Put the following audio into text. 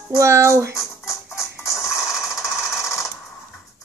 Wow.